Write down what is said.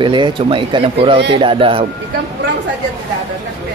Pilih cuma ikan empurau tidak ada. Ikan purau saja tidak ada.